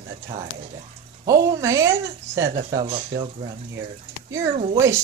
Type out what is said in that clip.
The tide. "Old man," said a fellow pilgrim near, "you're wasting.